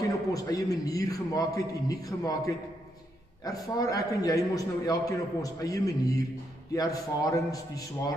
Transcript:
Op ons eie manier gemaak het, uniek gemaak het, ervaar ek en jy mos nou elkeen op ons eie manier die ervarings, die swaar.